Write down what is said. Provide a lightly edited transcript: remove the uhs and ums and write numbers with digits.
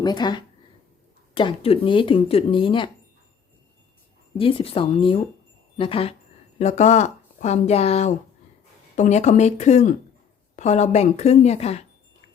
ไหมคะ จากจุดนี้ถึงจุดนี้เนี่ย 22 นิ้วนะคะ แล้วก็ความยาว ตรงนี้เขาเมตรครึ่ง พอเราแบ่งครึ่งเนี่ยค่ะ